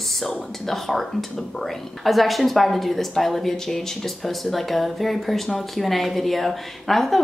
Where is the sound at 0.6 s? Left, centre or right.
Centre.